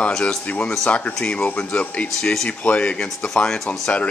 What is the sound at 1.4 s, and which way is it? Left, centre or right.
Speech, left.